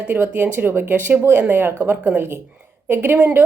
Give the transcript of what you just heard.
25 രൂപയ്ക്ക് ഷിബു എന്നയാൾക്ക് വർക്ക് നൽകി. എഗ്രിമെന്റ്.